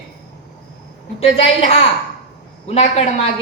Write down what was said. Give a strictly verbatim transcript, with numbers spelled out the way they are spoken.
कुठं जाईल हा? कुणाकडं मागे?